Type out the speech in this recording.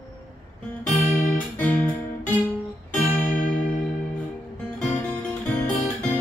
(no speech)